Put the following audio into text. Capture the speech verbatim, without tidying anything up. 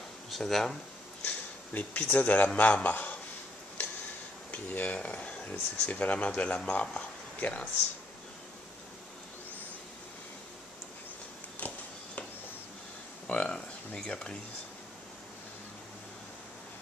Sa dame. Les pizzas de la mama. Puis, euh, je sais que c'est vraiment de la mama. Garantie. Ouais, méga prise.